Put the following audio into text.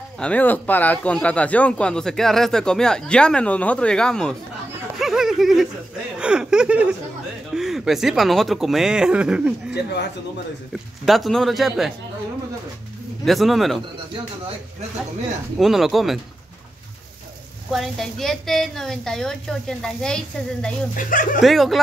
Amigos, para contratación, cuando se queda resto de comida, llámenos, nosotros llegamos. Pues sí, para nosotros comer. Chepe, baja su número, dice. Da tu número, Chepe. Da su número. Contratación cuando hay resto de comida. Uno lo come. 47, 98, 86, 61. Digo, claro.